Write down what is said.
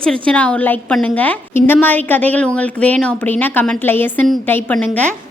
பிடிச்சிருச்சுன்னா ஒரு லைக் பண்ணுங்கள். இந்த மாதிரி கதைகள் உங்களுக்கு வேணும் அப்படின்னா கமெண்ட்டில் எஸ்ன்னு டைப் பண்ணுங்கள்.